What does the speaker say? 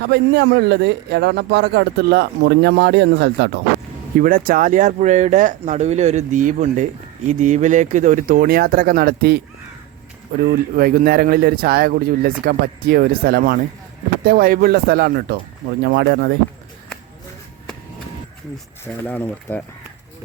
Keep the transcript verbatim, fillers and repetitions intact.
അപ്പോൾ ഇന്ന് നമ്മളുള്ളത് എടവണ്ണപ്പാറക്ക് അടുത്തുള്ള മുറിഞ്ഞമാട് എന്ന സ്ഥലത്താട്ടോ. ഇവിടെ ചാലിയാർ പുഴയുടെ നടുവിൽ ഒരു ദ്വീപുണ്ട്. ഈ ദ്വീപിലേക്ക് ഒരു തോണിയാത്രയൊക്കെ നടത്തി ഒരു വൈകുന്നേരങ്ങളിൽ ഒരു ചായ കുടിച്ച് ഉല്ലസിക്കാൻ പറ്റിയ ഒരു സ്ഥലമാണ്. ഒരു പ്രത്യേക വൈബുള്ള സ്ഥലമാണ് കേട്ടോ മുറിഞ്ഞമാട് പറഞ്ഞത്. ഈ സ്ഥലമാണ് ഇവിടുത്തെ.